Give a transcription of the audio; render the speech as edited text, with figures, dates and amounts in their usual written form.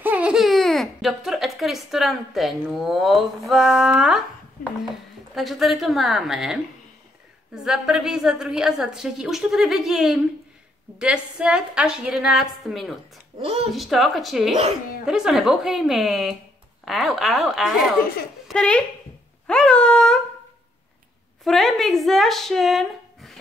Dr. Oetker Ristorante Nuova. Takže tady to máme. Za prvý, za druhý a za třetí. Už to tady vidím. 10 až 11 minut. Vidíš to, Kači? Tady to nebouchej mi. Au, au, au. Tady. Hallo. Freue mich sehr schön.